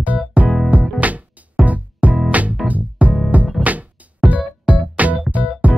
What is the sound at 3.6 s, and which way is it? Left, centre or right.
Music, right.